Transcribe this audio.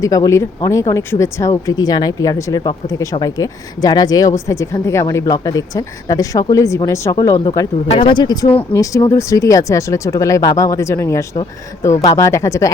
দীপাবলির অনেক অনেক শুভেচ্ছা ও প্রীতি জানাই প্রিয়ার হেসেলের পক্ষ থেকে সবাইকে। যারা যে অবস্থায় যেখান থেকে আমার এই ব্লগটা দেখছেন তাদের সকলের জীবনের সকল অন্ধকার দূর হয়ে যায়। তারাবাজির কিছু মিষ্টি মধুর স্মৃতি আছে আসলে। ছোটবেলায় বাবা আমাদের জন্য নিয়ে আসতো, তো বাবা দেখা যেত।